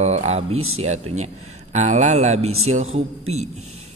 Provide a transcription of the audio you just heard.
Abisi atunya ala labisil khufi.